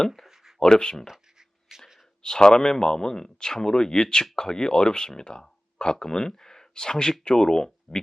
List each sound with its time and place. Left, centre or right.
0.6 s speech: centre
1.0 s a sound: centre
2.2 s speech: centre